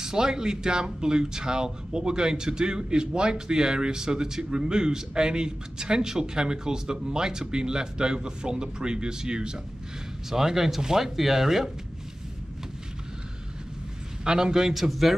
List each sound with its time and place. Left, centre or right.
0.0 s a man's voice: centre
14.2 s a man's voice: centre